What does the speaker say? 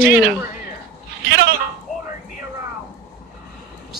Get over!